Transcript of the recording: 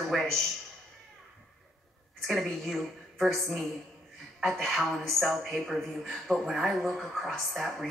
Wish. It's gonna be you versus me at the Hell in a Cell pay-per-view. But when I look across that ring,